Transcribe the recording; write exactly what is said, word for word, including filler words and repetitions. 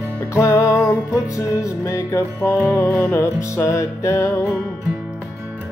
A clown puts his makeup on upside down.